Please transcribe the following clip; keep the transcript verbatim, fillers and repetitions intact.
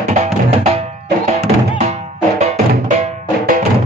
(no speech)